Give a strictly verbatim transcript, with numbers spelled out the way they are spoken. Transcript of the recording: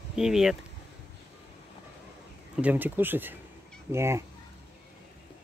Привет. Идемте кушать? Не.